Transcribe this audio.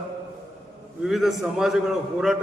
ವಿವಿಧ ಸಮಾಜಗಳ ಹೋರಾಟ.